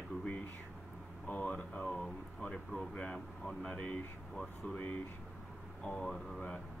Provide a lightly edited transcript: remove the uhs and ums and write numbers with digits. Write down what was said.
Vish or a program or Naresh or Suresh or.